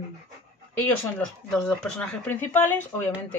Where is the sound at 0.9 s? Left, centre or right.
Centre.